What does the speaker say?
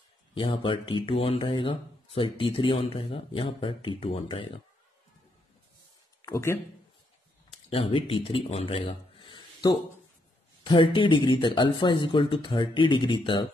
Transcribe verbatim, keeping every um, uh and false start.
यहाँ पर T to on रहेगा, sorry T three on रहेगा, यहाँ पर T to on रहेगा। ओके, यहाँ भी T three on रहेगा। तो थर्टी डिग्री तक, alpha is equal to thirty degree तक।